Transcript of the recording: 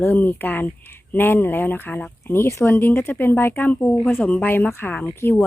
เริ่มมีการแน่นแล้วนะคะแล้วอันนี้ส่วนดินก็จะเป็นใบก้ามปูผสมใบมะขามขี้วัว